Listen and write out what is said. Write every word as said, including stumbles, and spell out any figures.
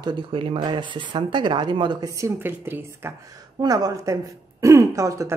Di quelli magari a sessanta gradi, in modo che si infeltrisca. Una volta tolto.